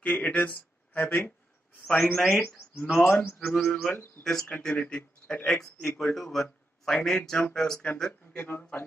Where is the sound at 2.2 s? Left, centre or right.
Centre.